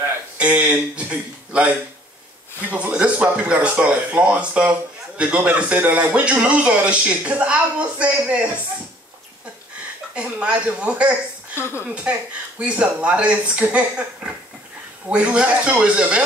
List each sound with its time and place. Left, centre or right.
0.4 s speech: centre
10.1 s speech: centre